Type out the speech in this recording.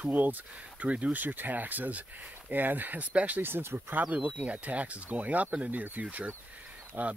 Tools to reduce your taxes, and especially since we're probably looking at taxes going up in the near future.